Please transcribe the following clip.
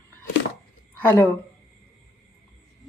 Hello.